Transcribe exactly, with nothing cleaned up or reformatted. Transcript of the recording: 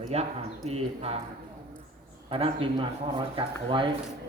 ระยะห่างที่ทาง คณะทีมงานของเราจัดเอาไว้